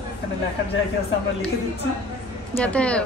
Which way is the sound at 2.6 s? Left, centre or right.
Centre.